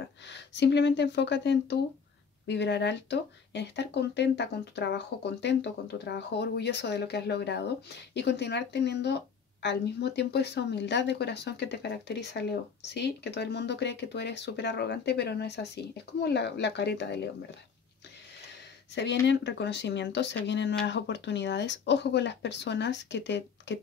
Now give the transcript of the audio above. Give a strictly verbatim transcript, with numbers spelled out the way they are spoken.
Simplemente enfócate en tu vibrar alto, en estar contenta con tu trabajo, contento con tu trabajo, orgulloso de lo que has logrado y continuar teniendo al mismo tiempo esa humildad de corazón que te caracteriza, Leo, ¿sí? Que todo el mundo cree que tú eres súper arrogante, pero no es así. Es como la, la careta de Leo, en verdad. Se vienen reconocimientos, se vienen nuevas oportunidades. Ojo con las personas que te, que